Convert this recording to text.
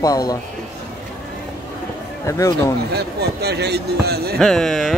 Paula. É meu nome. Reportagem aí no ar, né? É.